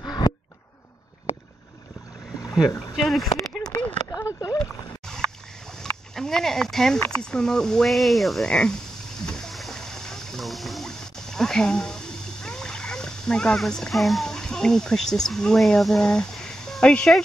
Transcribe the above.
Here. Joe looks really goggles. I'm going to attempt to swim way over there. Okay. My goggles, okay. Let me push this way over there. Are you sure?